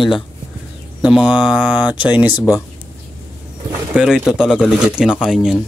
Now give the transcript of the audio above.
Nila ng mga Chinese ba. Pero ito talaga legit kinakain yan.